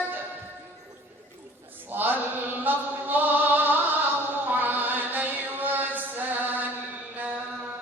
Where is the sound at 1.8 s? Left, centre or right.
Right.